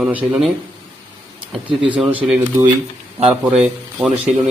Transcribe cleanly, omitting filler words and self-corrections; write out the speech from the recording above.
অনুশীলনী, তৃতীয় অনুশীলনী 2, তারপরে অনুশীলনী।